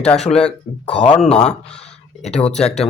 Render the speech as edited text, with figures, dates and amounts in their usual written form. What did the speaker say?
এটা আসলে ঘর না, এটা হচ্ছে একটা।